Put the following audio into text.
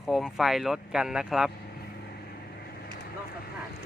โคมไฟรถกันนะครับ นอกสถาน